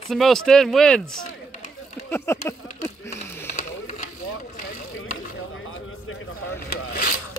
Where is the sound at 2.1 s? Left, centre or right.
Centre.